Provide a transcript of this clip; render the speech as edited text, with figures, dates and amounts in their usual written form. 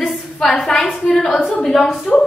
This flying squirrel also belongs to